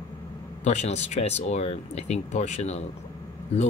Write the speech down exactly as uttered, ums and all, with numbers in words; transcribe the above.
torsional stress, or I think torsional load.